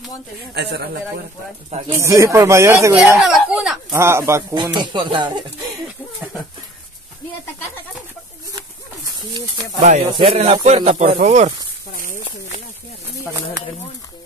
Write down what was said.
Al cerrar la puerta. Sí, por mayor seguridad. Una vacuna. Ah, vacuna. Mira, esta casa, casa. Vaya, cierren la puerta, por favor. Para mayor seguridad, cierren. Para que no se entre.